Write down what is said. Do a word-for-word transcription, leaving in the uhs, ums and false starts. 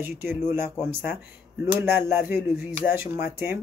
Ajouter l'eau là comme ça. L'eau là, laver le visage matin.